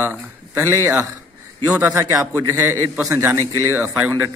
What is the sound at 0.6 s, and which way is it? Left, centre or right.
Speech, right.